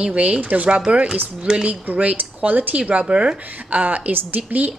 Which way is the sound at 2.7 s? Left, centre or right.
Right.